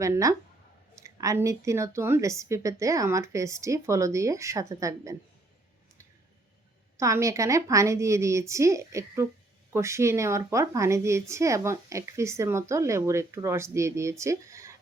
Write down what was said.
না। আর নিত্য নতুন রেসিপি পেতে আমার পেজটি ফলো দিয়ে সাথে থাকবেন। তো আমি এখানে পানি দিয়ে দিয়েছি, একটু কষিয়ে নেওয়ার পর পানি দিয়েছি এবং এক পিসের মতো লেবুর একটু রস দিয়ে দিয়েছি।